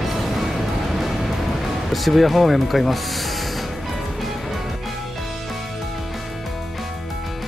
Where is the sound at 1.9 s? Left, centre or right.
Centre.